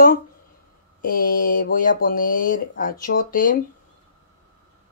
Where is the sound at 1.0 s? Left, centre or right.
Left.